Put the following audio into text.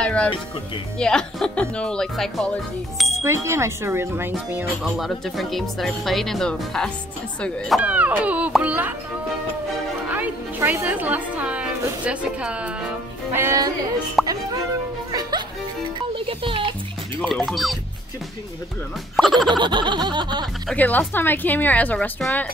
Physical game. Yeah. No, like psychology. Squid Game actually reminds me of a lot of different games that I played in the past. It's so good. Oh, Bulalo! I tried this last time with Jessica and Empire. Look at that. 이거 여기서 tipping 해주려나? Okay, last time I came here as a restaurant,